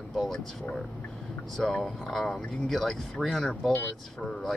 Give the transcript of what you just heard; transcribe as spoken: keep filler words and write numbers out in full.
Bullets for it. So um, you can get like three hundred bullets for like.